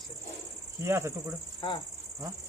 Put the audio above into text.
ही असं तुकडं. हा. हा.